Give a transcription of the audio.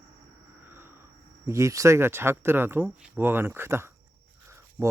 이게 잎사귀가 작더라도 무화과는 크다.